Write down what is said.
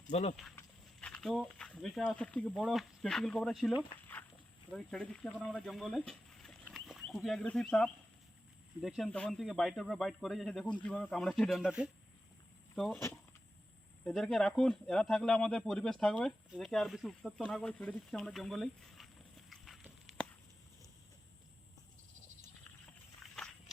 বলো। তো যেটা সব থেকে বড় স্পেকটিক্যাল কোবরা ছিল, ওটাকে ছেড়ে দিচ্ছি এখন আমরা জঙ্গলে। খুবই অ্যাগ্রেসিভ সাপ, দেখছেন তখন থেকে বাইটের উপরে বাইট করে যাচ্ছে। দেখুন কীভাবে কামড়াচ্ছে ডান্ডাতে। তো এদেরকে রাখুন, এরা থাকলে আমাদের পরিবেশ থাকবে। এদেরকে আর বেশি উত্তপ্ত না করে ছেড়ে দিচ্ছি আমরা জঙ্গলেই।